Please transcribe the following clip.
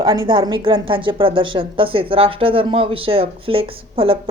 आणि धार्मिक ग्रंथांचे प्रदर्शन तसेच राष्ट्रधर्म विषयक फ्लेक्स फलक.